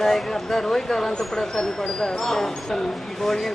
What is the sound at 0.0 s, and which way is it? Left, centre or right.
Speech, centre.